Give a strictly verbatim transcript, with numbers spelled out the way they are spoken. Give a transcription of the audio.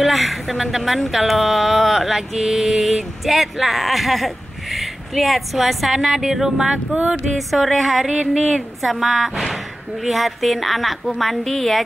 Itulah teman-teman kalau lagi jet lag. Lihat suasana di rumahku di sore hari ini sama ngelihatin anakku mandi ya.